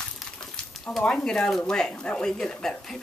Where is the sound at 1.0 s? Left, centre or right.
Centre.